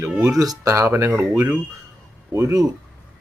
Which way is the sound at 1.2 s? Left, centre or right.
Right.